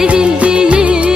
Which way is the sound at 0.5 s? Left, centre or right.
Right.